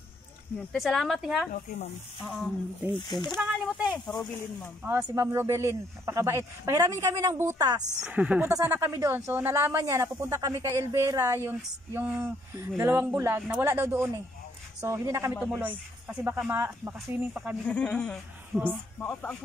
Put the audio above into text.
Yun. Te, salamat ha. Okay, ma'am. Oo. Thank you. Kasi pangalan mo, te? Robilin, ma'am. Oh, si Ma'am Robelin. Napakabait. Pahiramin kami ng butas. Pupunta sana kami doon. So, nalaman niya na pupunta kami kay Elvera, yung dalawang bulag, na wala daw doon eh. So, hindi na kami tumuloy. Kasi baka makaswimming pa kami. Oh, maot pa ang.